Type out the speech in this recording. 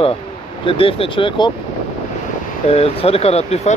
İşte Defne Çilekop, sarı kanat lüfer.